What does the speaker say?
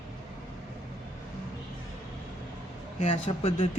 हे अशा पद्धती.